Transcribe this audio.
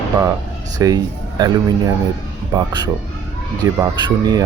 বা সেই অ্যালুমিনিয়ামের বাক্স, যে বাক্স নিয়ে।